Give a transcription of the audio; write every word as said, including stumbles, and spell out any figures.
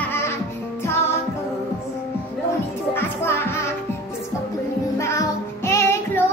Tacos. No need to ask why. Just open your mouth and close.